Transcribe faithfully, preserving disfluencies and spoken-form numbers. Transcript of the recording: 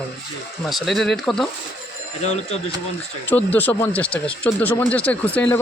মাশাআল্লাহ, এটা রেট কত? এটা হলো চোদ্দোশো পঞ্চাশ টাকা। চোদ্দোশো পঞ্চাশ টাকা। চোদ্দোশো পঞ্চাশ টাকা খুচরা নিলে।